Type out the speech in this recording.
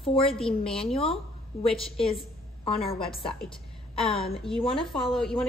For the manual, which is on our website, you want to